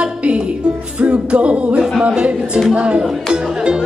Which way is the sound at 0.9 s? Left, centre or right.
Right.